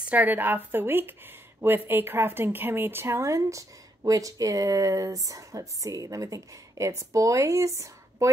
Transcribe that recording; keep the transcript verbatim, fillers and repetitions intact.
Started off the week with a Craft and Kemmy challenge, which is, let's see, let me think. It's boys,